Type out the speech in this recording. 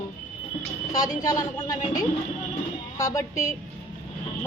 సాధించాలనుకుంటున్నామండి. కాబట్టి.